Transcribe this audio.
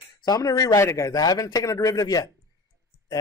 So I'm going to rewrite it, guys. I haven't taken a derivative yet.